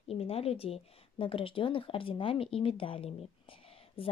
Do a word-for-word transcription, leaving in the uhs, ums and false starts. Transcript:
Имена людей, награжденных орденами и медалями. За.